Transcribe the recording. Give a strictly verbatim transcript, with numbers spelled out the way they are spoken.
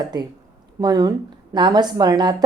जाते. म्हणून नामस्मरणात.